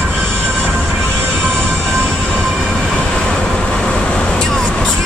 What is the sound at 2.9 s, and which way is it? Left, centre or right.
Vehicle, centre.